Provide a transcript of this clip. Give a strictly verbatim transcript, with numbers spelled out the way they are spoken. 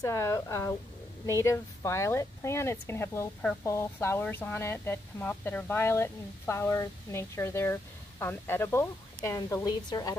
A, a native violet plant. It's gonna have little purple flowers on it that come off that are violet and flower nature. They're um, edible, and the leaves are edible.